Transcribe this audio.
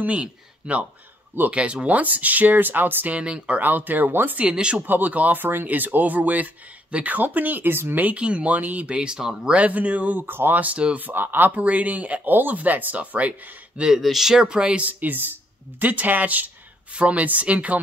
Mean? No. Look, guys, once shares outstanding are out there, once the initial public offering is over with, the company is making money based on revenue, cost of operating, all of that stuff, right? The share price is detached from its income.